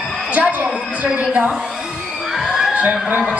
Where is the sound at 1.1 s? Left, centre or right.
Right.